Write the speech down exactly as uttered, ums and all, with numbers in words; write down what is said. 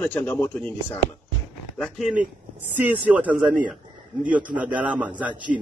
Changamoto nyingi sana, lakini sisi Watanzania ndio tuna gharama za chini.